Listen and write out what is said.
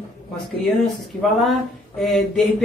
Com as crianças, que vai lá, de repente.